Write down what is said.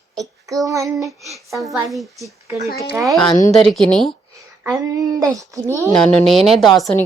ఎక్కువ మంది సంపాదించుకున్నట్టుకై అందరికిని అందరికీ నన్ను నేనే దాసుని.